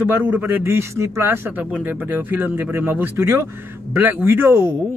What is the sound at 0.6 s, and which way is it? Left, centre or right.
Speech, right.